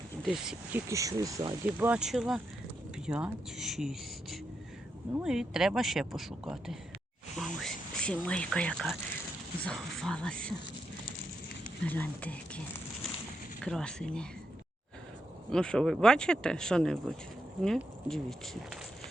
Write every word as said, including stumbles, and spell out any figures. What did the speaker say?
Десь тільки що і ззаді бачила. П'ять, шість. Ну і треба ще пошукати. А ось сімейка, яка заховалася. Гляньте, які красені. Ну що, ви бачите що-небудь? Ні? Дивіться.